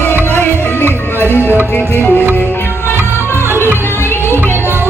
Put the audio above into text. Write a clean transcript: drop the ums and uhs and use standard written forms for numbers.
ငါရဲ့အလိမာကြီးတော်တင်းတင်းတွေ။